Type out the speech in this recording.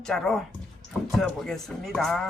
자로 한번 저어 보겠습니다.